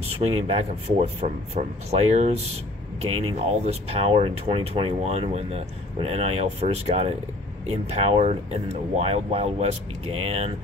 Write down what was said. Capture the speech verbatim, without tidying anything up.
Swinging back and forth from, from players gaining all this power in twenty twenty-one when the when N I L first got it empowered, and then the Wild Wild West began.